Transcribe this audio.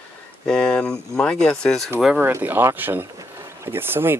And my guess is whoever at the auction, I get so many